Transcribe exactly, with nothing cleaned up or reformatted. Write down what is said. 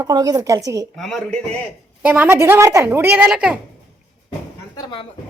ಮಾಡ್ಕೊಂಡು ಹೋಗಿದ್ರು ಕೆಲ್ಸಿಗೆ. ಮಾಮ ರೂಢಿದೆ. ಏ ಮಾಮ, ದಿನ ಮಾಡ್ತಾರೆ ರೂಢಿ ಅದಲ್ಲಕ್ಕ. ಅಂತಾರ ಮಾಮ.